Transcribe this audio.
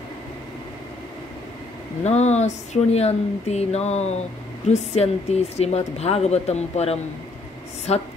ন শৃণুয়ন্তি ন হৃষ্যন্তি শ্রীমদ্ভাগবতম পরম। সৎ।